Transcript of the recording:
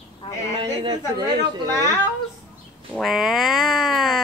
And this is a little blouse. Wow.